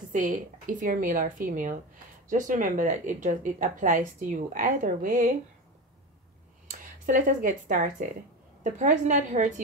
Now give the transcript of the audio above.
To say if you're male or female, just remember that it applies to you either way. So let us get started. The person that hurt